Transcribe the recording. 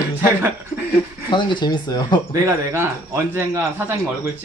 사는 게 재밌어요. 내가 언젠가 사장님 얼굴.